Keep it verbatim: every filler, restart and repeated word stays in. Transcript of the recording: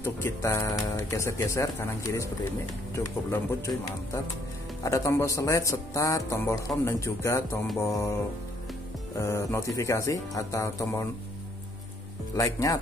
Untuk kita geser-geser kanan kiri seperti ini, cukup lembut cuy, mantap. Ada tombol select, start, tombol home, dan juga tombol e, notifikasi atau tombol like-nya.